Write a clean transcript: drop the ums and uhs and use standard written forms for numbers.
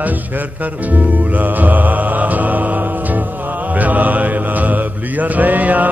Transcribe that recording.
אשר קראו לה בלילה בלי ירח.